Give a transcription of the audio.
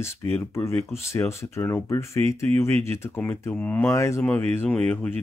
Desespero por ver que o Cell se tornou perfeito e o Vegeta cometeu mais uma vez um erro de